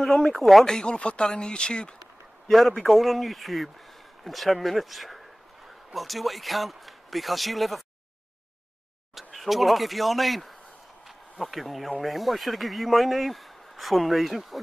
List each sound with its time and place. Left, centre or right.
0.0 s speech: centre
0.7 s speech: centre
2.5 s speech: centre
9.1 s speech: centre
11.1 s a sound: centre
12.0 s speech: centre